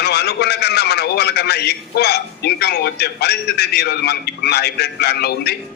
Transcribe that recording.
మనం అనుకున్న కన్నా, మన ఊహల కన్నా ఎక్కువ ఇన్కమ్ వచ్చే పరిస్థితి అయితే ఈ రోజు మనకి ఇప్పుడున్న హైబ్రిడ్ ప్లాన్ లో ఉంది.